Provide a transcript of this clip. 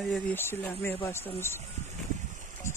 Her yer yeşillenmeye başlamış.